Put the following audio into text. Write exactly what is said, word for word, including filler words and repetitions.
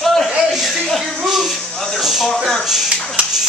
Hey, you think your move? Motherfucker.